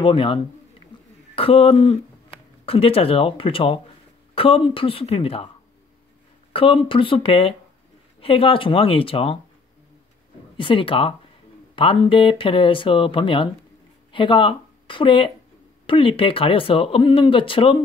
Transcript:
보면 큰 대자죠. 풀초. 큰 풀숲입니다. 큰 풀숲에 해가 중앙에 있죠. 있으니까 반대편에서 보면 해가 풀잎에 가려서 없는 것처럼.